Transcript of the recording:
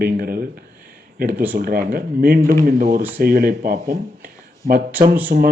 அப்படிங்கிறது எடுத்து சொல்கிறாங்க. மீண்டும் இந்த ஒரு செய்யுளை பார்ப்போம். மச்சம்.